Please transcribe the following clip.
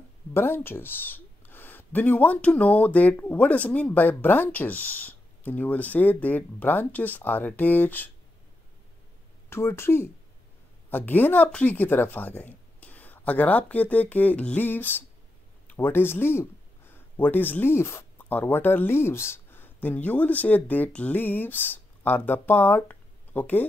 Branches. Then you want to know that what does it mean by branches? Then you will say that branches are attached to a tree. Again आप tree की तरफ आ गए। अगर आप कहते कि leaves, what is leaf? What is leaf or what are leaves? Then you will say that leaves are the part, okay,